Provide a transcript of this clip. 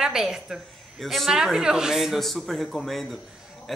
Aberto. Eu super recomendo, eu super recomendo.